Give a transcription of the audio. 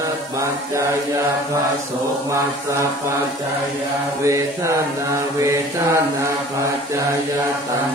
Phassapaccayā phasso, phassapaccayā vedanā, vedanāpaccayā